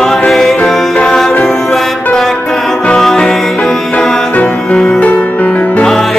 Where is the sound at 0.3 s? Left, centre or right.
Centre.